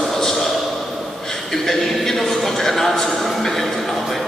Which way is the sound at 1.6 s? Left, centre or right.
Centre.